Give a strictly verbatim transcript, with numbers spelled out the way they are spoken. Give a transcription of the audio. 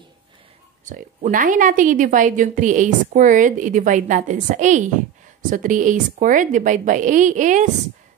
So, unahin natin i-divide yung three a squared, i-divide natin sa a. So, three a squared divided by a is